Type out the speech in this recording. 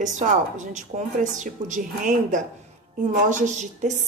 Pessoal, a gente compra esse tipo de renda em lojas de tecido.